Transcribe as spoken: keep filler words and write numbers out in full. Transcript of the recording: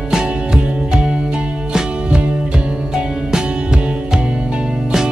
(no speech)